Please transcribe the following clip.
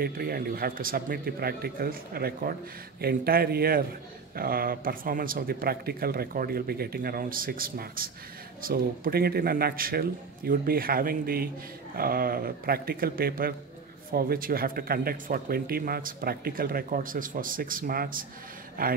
And you have to submit the practical record. Entire year performance of the practical record, you'll be getting around 6 marks. So putting it in a nutshell, you would be having the practical paper for which you have to conduct for 20 marks, practical records is for 6 marks, and